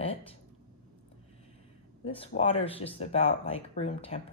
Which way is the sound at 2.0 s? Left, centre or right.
Centre.